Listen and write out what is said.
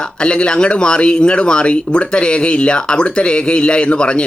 അല്ലെങ്കിൽ അങ്ങോട്ട് മാറി ഇങ്ങോട്ട് മാറി, ഇവിടുത്തെ രേഖയില്ല അവിടുത്തെ രേഖയില്ല എന്ന് പറഞ്ഞ്.